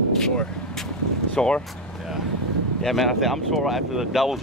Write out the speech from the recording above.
Sore. Sore? Yeah. Yeah, man, I think I'm sore after the devil's